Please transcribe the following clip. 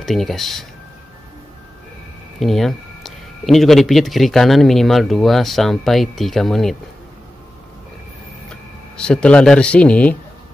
Ini guys. Ini ya. Ini juga dipijat kiri kanan minimal 2 sampai 3 menit. Setelah dari sini,